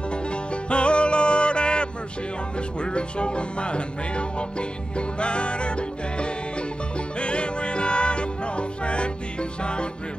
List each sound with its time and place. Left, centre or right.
0.7 s music: left